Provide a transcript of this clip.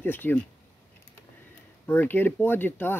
Intestino. Porque ele pode estar